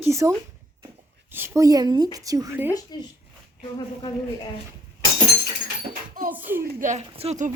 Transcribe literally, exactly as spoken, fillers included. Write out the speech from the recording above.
Są? Jakiś pojemnik, ciuchy. Weź też trochę pokazuj E. O kurde, co to?